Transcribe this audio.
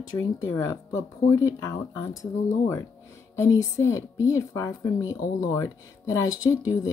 Drink thereof, but poured it out unto the Lord. And he said, Be it far from me, O Lord, that I should do this.